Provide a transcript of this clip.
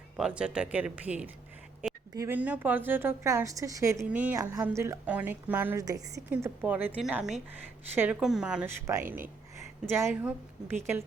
পর্যটকের ভিড়। বিভিন্ন পর্যটকরা আসছে সেদিনই আলহামদুলিল্লাহ অনেক মানুষ দেখছি, কিন্তু পরের দিন আমি সেরকম মানুষ পাইনি। যাই হোক, বিকেল।